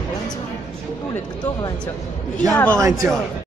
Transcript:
Волонтеры рулят. Кто волонтер? Я волонтер.